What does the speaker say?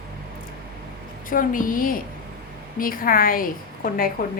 ช่วงนี้ มีใครคนใดคนห